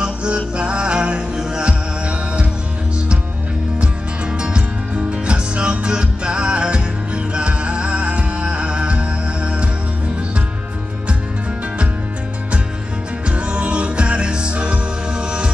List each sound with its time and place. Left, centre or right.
0.0 s music: right
1.6 s music: right
3.8 s music: right
13.3 s music: right